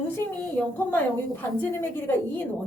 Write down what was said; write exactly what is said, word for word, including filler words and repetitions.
중심이 영, 영이고 반지름의 길이가 이인.